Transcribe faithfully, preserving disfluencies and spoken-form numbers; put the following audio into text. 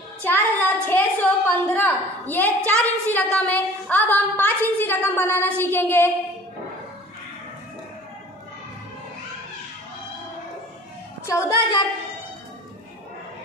चार हजार छः सौ पंद्रह। ये चार इंची रकम है। अब हम पाँच इंची रकम बनाना सीखेंगे। चौदह हजार।